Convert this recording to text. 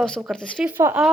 Są karty z FIFA, a